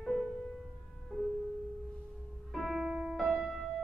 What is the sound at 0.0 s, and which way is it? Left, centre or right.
Music, centre.